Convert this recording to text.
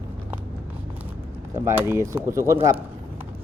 สบายดีสุขุสุขคนครับ